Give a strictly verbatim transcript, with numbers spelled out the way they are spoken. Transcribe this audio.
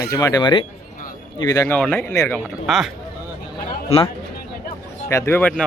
మంచి మాట మరి. ఈ విధంగా ఉన్నాయి, నేరుగా మాట్లాడు. అన్నా, పెద్దవి పట్టిన.